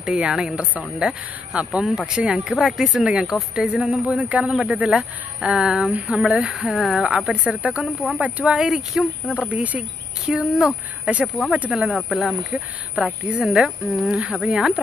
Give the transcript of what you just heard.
ചെയ്യാണ് ഇന്റർസോണിന്റെ. അപ്പം പക്ഷേ ഞങ്ങൾക്ക് പ്രാക്ടീസ് ഉണ്ട്. ഞങ്ങൾക്ക് ഓഫ് സ്റ്റേജിനൊന്നും പോയി നിൽക്കാനൊന്നും പറ്റത്തില്ല. നമ്മൾ ആ പരിസരത്തൊക്കെ ഒന്നും പോകാൻ പറ്റുമായിരിക്കും എന്ന് പ്രതീക്ഷിക്കുന്നു. പക്ഷെ പോകാൻ പറ്റുന്നില്ലെന്ന് ഉറപ്പില്ല. നമുക്ക് പ്രാക്ടീസ് ഉണ്ട്. അപ്പം ഞാൻ